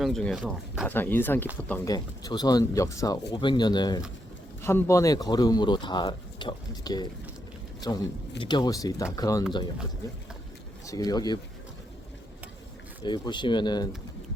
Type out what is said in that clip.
중에서 가장 인상 깊었던 게 조선 역사 500년을 한 번의 걸음으로 다 이렇게 좀 느껴볼 수 있다, 그런 점이었거든요. 지금 여기 보시면은.